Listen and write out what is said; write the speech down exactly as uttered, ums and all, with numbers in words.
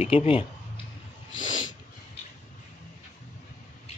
के भी।